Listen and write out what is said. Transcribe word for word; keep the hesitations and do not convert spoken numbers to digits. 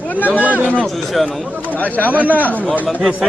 చూశాను. వాళ్ళంతా.